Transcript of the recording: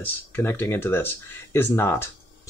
Connecting into this is not.